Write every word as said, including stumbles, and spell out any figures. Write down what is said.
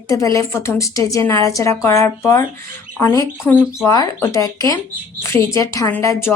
দেখতে পেলে প্রথম স্টেজে নাড়াচাড়া করার পর অনেকক্ষণ পর ওটাকে ফ্রিজে ঠান্ডা জল।